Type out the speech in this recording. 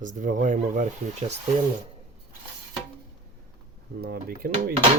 Здвигаємо верхню частину набік. Ну і.